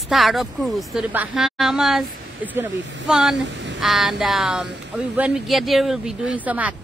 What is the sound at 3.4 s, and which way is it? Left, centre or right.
Speech, right.